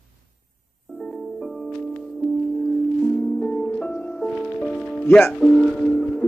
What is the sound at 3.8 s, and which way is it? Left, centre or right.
Music, left.